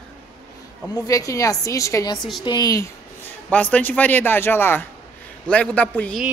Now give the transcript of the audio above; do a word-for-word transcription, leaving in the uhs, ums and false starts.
Vamos ver aqui em Assis, que a Linha Assis tem bastante variedade, olha lá. Lego da polícia.